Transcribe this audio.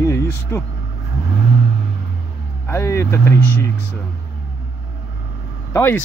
É isto. Eita, trem chique. Então é isso.